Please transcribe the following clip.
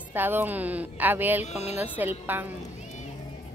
Está don Abel comiéndose el pan.